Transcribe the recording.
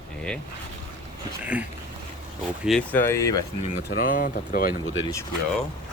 예. 그리고 BSI 말씀드린 것처럼 다 들어가 있는 모델이시고요.